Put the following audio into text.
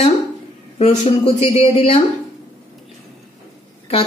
রসুন কুচি দিয়ে দিলাম।